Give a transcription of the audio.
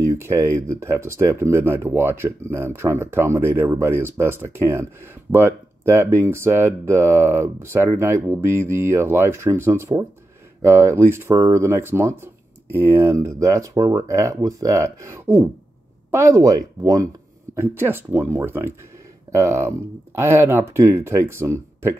The UK that have to stay up to midnight to watch it, and I'm trying to accommodate everybody as best I can. But that being said, Saturday night will be the live streams henceforth, at least for the next month. And that's where we're at with that. Oh, by the way, just one more thing. I had an opportunity to take some pictures.